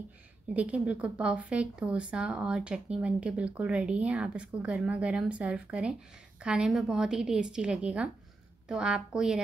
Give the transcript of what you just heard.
देखिए बिल्कुल परफेक्ट डोसा और चटनी बनके बिल्कुल रेडी है। आप इसको गर्मा गर्म सर्व करें, खाने में बहुत ही टेस्टी लगेगा। तो आपको ये